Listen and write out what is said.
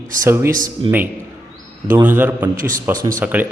26 मे 2025पासून सकाळी.